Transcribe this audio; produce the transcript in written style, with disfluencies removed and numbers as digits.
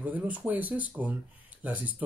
De los Jueces con las historias.